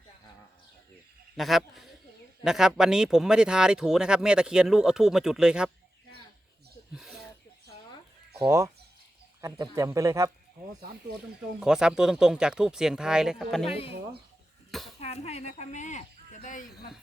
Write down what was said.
นะครับ นะครับ วันนี้ผมไม่ได้ทาได้ถูนะครับ แม่ตะเคียนลูกเอาธูปมาจุดเลยครับ ขอกันแจ่มๆไปเลยครับ ขอสามตัวตรง ขอสามตัวตรงๆจากธูปเสียงทายเลยครับวันนี้ ๆขอ ประทานให้นะคะแม่ จะได้มา